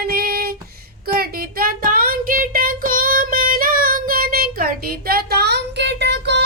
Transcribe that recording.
ಕಟಿತ ತಾಂಕಿಟ ಕೋಮಲಾಂಗನೆ, ಕಟಿತ ತಾಂಕಿಟ.